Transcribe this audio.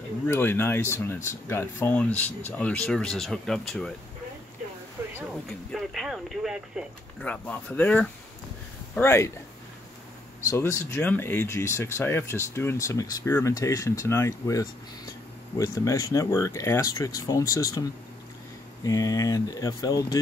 Really nice when it's got phones and other services hooked up to it. So we can get drop off of there. All right. So this is Jim, AG6IF, just doing some experimentation tonight with the mesh network, Asterisk phone system, and FL.